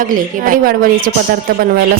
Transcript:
लागले की वाडवणीचे पदार्थ बनवायला.